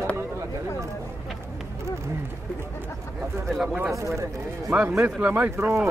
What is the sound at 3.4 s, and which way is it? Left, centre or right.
Speech, centre.